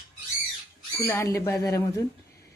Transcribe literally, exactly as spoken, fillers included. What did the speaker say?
फुलं आणले बाजारामधून.